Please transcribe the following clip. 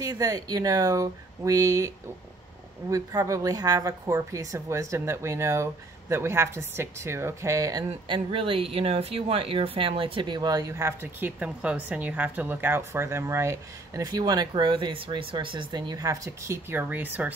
See that, you know, we probably have a core piece of wisdom that we know that we have to stick to, okay? And really, you know, if you want your family to be well, you have to keep them close and you have to look out for them, right? And if you want to grow these resources, then you have to keep your resources.